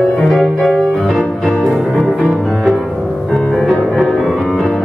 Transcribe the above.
(no speech)